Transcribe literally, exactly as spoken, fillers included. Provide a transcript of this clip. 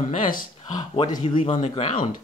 Mess? What did he leave on the ground?